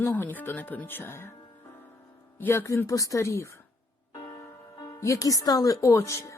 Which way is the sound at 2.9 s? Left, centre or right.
Left.